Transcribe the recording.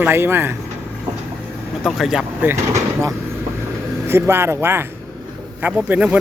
ไหลมา มันต้องขยับเลยเนาะ คิดว่าดอกว่า ครับ บ่เป็นนำเพิ่น